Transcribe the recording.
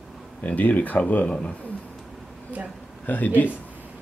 And did he recover or not? No? Yeah. Huh, he did.